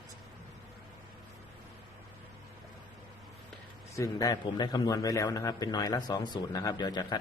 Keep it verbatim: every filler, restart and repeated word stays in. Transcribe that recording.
ซึ่งได้ผมได้คำนวณไว้แล้วนะครับ เป็นนอยละสองสูตรนะครับ เดี๋ยวจะคัด